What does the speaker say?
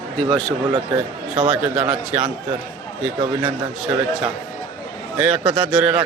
দিবস উপলক্ষে সবাইকে জানাচ্ছি আন্তরিক অভিনন্দন, শুভেচ্ছা। এই একতা ধরে রাখ।